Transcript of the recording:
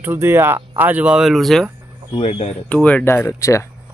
સુધી આ જ વાવેલું છે. તુવેર ડાયરેક્ટ. તુવેર ડાયરેક્ટ છે.